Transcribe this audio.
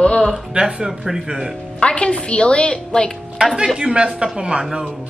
Ugh. That feel pretty good. I can feel it, like. I think you messed up on my nose.